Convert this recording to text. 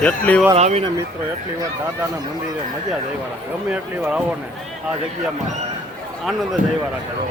જેટલી વાર આવીને મિત્રો એટલી વાર દાદાના મંદિરે મજા જ આવ્યા રાખે. ગમે એટલી વાર આવો ને આ જગ્યામાં આનંદ જ આવ્યા રાખે. જો.